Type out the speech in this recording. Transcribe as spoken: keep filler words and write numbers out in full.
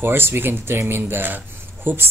Course, we can determine the hoop.